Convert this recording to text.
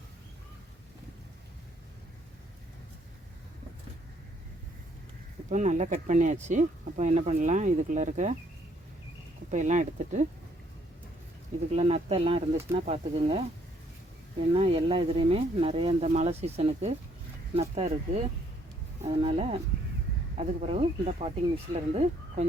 இப்போ நல்லா கட் பண்ணியாச்சு. அப்போ என்ன பண்ணலாம், இதுக்குள்ளே இருக்க குப்பையெல்லாம் எடுத்துகிட்டு இதுக்குள்ளே நத்தெல்லாம் இருந்துச்சுன்னா பார்த்துக்குங்க. ஏன்னா எல்லா இதுலேயுமே நிறைய இந்த மழை சீசனுக்கு நத்தம் இருக்குது. அதனால் அதுக்கு பிறகு இந்த பாட்டிங் மிக்ஸிலேருந்து கொஞ்சம்.